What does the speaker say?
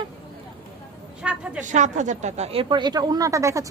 7,000। 7,000 টাকা। এরপর এটা ওড়নাটা দেখাচ্ছি।